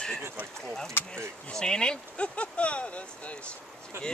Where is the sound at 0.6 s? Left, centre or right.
Centre.